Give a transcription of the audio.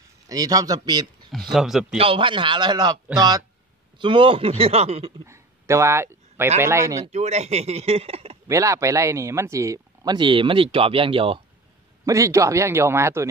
อันนี้ท็อปสปีด ท็อปสปีด 9,500 รอบต่อชั่วโมงพี่น้อง แต่ว่าไปไล่นี่ มันจุได้ เวลาไปไล่นี่ มันสิจอบอย่างเดียว มันสิจอบอย่างเดียวหมาตัวนี้